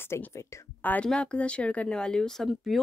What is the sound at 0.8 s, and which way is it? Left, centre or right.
Speech, left.